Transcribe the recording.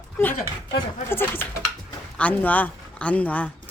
가자, 가자, 가자. 가자, 가자. 안 놔, 안 놔.